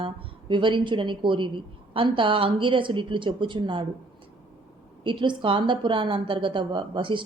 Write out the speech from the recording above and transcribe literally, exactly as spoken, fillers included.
వివరించుడని కోరిరి. అంత అంగీరసుడిట్లు చెప్పుచున్నాడు. ఇట్లు స్కాంద పురాణాంతర్గత వశిష్ఠ.